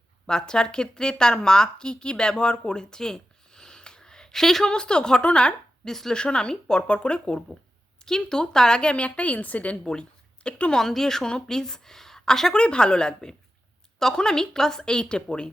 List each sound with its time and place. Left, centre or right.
0.3 s speech: centre
5.9 s a woman's voice: centre
6.1 s a woman's voice: centre
9.8 s speech: centre
10.8 s a woman's voice: centre
12.5 s a woman's voice: centre